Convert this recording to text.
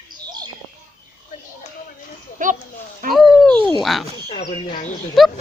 โอ้อ้าว ปึ๊บ